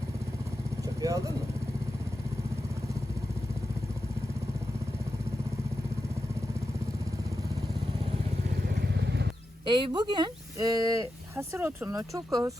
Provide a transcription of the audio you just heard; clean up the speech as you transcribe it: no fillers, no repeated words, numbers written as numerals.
Çakıyı aldın mı? Bugün hasır otunu çok